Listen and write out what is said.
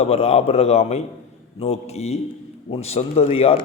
அவர் ஆபிரகாமை நோக்கி, உன் சந்ததியார்.